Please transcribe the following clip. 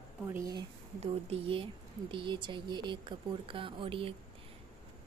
और ये दो दिए चाहिए, एक कपूर का और ये।